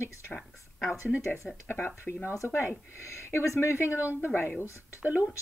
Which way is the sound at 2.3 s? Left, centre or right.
Left.